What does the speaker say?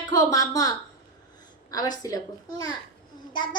দেখো মাম্মা, আবার সিলাবো। না দাদা।